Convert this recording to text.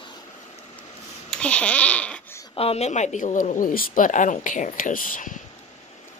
It might be a little loose, but I don't care, because.